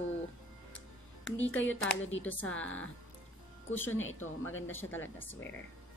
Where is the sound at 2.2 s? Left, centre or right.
Centre.